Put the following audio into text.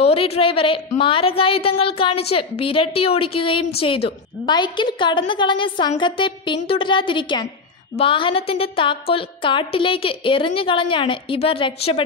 Lorry ഡ്രൈവറെ മാരകായുധങ്ങൾ കാണിച്ച് വിരട്ടിയോടിക്കുകയും ചെയ്തു. ബൈക്കിൽ കടന്നു കളഞ്ഞ സംഘത്തെ പിന്തുടരാതിരിക്കാൻ വാഹനത്തിന്റെ താക്കോൽ കാട്ടിലേക്ക് എറിഞ്ഞു കളഞ്ഞാണ് ഇവർ രക്ഷപ്പെട്ടത്.